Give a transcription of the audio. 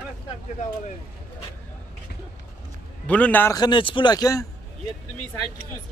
Buni narxi nechi pul, aka? 7800.